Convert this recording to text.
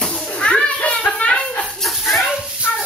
I am 9. I have.